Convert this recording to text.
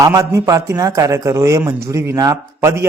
આમ આદમી પાર્ટીના કાર્યકરોએ મંજૂરી વિના પદયાત્રા.